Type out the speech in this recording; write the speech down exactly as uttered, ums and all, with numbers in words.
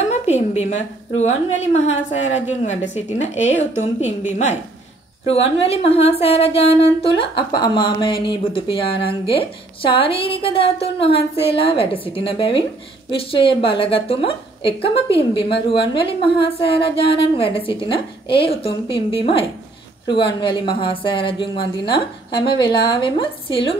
පින්බිම රුවන්වැලි මහා සෑ රජුන් වැඩ සිටින ඒ උතුම් පින්බිමයි. රුවන්වැලි මහා සෑ රජානන් තුළ අප අමාමෑණී බුදු පියාණන්ගේ ශාරීරික ධාතුන් වහන්සේලා වැඩ සිටින බැවින් විශ්වයේ බලගතුම එකම පින්බිම රුවන්වැලි මහා සෑ රජානන් වැඩ සිටින ඒ උතුම් පින්බිමයි. රුවන්වැලි මහා සෑ රජුන් වඳිනා හැම වෙලාවෙම සියලු